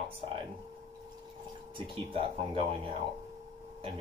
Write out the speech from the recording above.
Outside to keep that from going out and